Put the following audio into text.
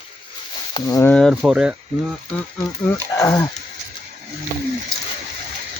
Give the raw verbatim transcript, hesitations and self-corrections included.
এরপরে।